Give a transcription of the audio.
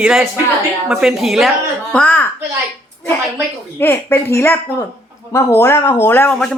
อะไร มันเป็นผีแรปป้า ไม่ได้ทำไมไม่กลัวผี นี่เป็นผีแรปมาโหแล้วมาโหแล้วมันจะ